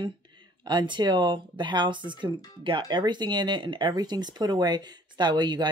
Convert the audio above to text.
Until the house has got everything in it and everything's put away. So that way you guys